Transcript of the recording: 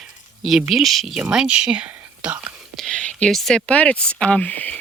Є більші, є менші. Так. І ось цей перець.